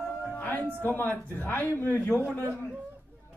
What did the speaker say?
1,3 Millionen.